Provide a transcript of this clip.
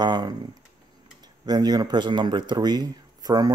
Then you're going to press the number 3, firmware.